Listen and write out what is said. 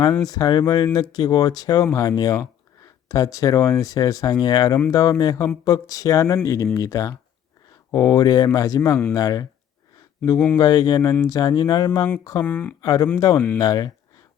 삶을 느끼고 체험하며 다채로운 세상의 아름다움에 흠뻑 취하는 일입니다. 5월의 마지막 날, 누군가에게는 잔인할 만큼 아름다운 날,